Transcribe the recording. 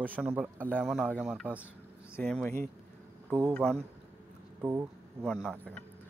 Question number 11 आ गया हमारे पास, same वही 2 1 2 1 आ जाएगा।